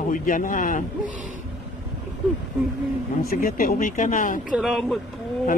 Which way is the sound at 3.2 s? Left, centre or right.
Left.